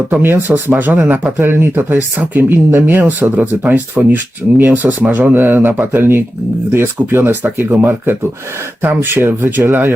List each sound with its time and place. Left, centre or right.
0.1 s speech: right